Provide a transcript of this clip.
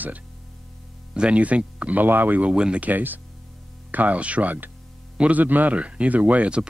It. Then you think Malawi will win the case? Kyle shrugged. What does it matter? Either way, it's a